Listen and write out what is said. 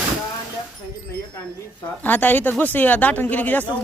आता इथं घुसी दाटून गेली की जास्त.